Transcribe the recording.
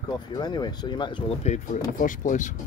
Off you anyway, so you might as well have paid for it in the first place.